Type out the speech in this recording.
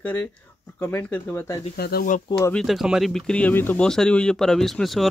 करें और कमेंट करके बताएं। दिखाता हूँ आपको अभी तक हमारी बिक्री अभी तो बहुत सारी हुई है, पर अभी इसमें से और।